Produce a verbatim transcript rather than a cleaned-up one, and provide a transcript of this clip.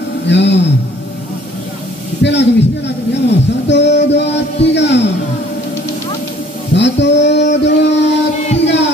Ya. Sepela kami, sepela kami. Ya, satu, dua, tiga. Satu, dua, tiga.